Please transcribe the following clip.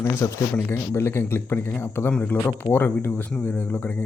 Subscribe பண்ணிக்கோங்க, bell icon click பண்ணிக்கோங்க. அப்போ தான் ரெகுலராக போகிற வீடியோஸ் ரெகுலராக கிடைக்கும்.